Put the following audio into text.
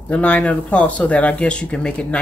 The line of the cloth so that I guess you can make it